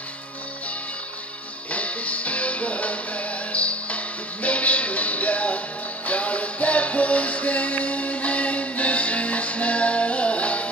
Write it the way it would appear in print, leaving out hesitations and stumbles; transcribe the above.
If it's still the past that makes you doubt, darling, that was then and this is now.